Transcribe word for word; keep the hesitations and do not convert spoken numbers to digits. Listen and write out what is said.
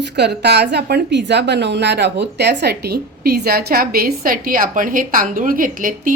करता आज आपण पिझ्झा बनवणार आहोत. त्यासाठी पिझ्झाच्या बेससाठी आपण हे तांदूळ घेतले. तीन.